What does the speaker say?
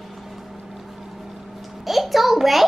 It's already.